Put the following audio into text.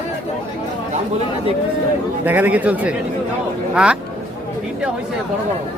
দেখা দেখি চলছে। হ্যাঁ। তিনটা হয়েছে বড় বড়।